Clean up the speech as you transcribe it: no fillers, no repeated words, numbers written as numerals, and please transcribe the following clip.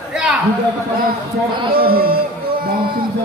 Juga kepada supporter kami, Bank Sumsel.